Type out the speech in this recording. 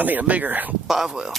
I need a bigger live well.